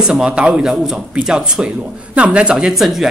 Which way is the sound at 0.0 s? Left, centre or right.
Centre.